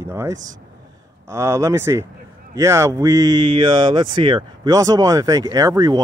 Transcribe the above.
Nice. Let me see. Yeah, let's see here. We also want to thank everyone.